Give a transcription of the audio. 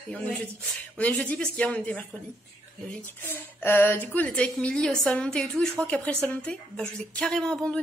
Et on est jeudi. On est jeudi parce qu'hier on était mercredi. Logique. Du coup, on était avec Millie au salon de thé et tout. Et je crois qu'après le salon de thé, bah, je vous ai carrément abandonné.